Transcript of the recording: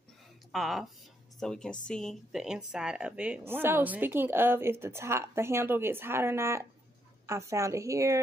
Off so we can see the inside of it. So speaking of if the handle gets hot or not, I found it here.